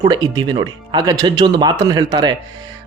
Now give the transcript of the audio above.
ಕೂಡ ಇದ್ದೀವಿ ನೋಡಿ. ಆಗ ಜಡ್ಜ್ ಒಂದು ಮಾತನ್ನು ಹೇಳ್ತಾರೆ.